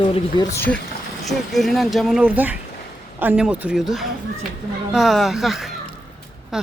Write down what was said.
Doğru gidiyoruz. Şu görünen camın orada annem oturuyordu. Ah, ah.